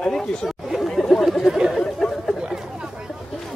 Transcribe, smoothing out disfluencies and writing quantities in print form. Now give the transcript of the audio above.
I think you should.